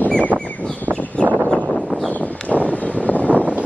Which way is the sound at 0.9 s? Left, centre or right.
Right.